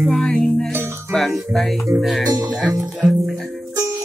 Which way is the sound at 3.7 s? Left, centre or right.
Right.